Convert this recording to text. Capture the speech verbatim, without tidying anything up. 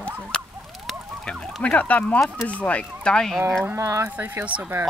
Oh my god, that moth is like dying. Oh, moth, I feel so bad.